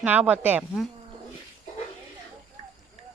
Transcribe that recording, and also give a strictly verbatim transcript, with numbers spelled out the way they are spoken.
หนาวบ่แต้มหึ